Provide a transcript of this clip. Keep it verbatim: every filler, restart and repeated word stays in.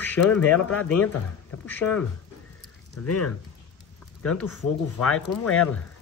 Puxando ela pra dentro, ó. Tá puxando. Tá vendo? Tanto o fogo vai como ela.